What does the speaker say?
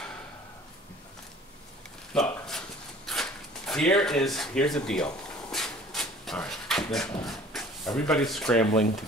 Look, here's the deal. All right, now, everybody's scrambling to